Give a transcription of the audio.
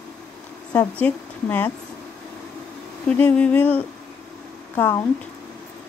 Subject Maths. Today we will count.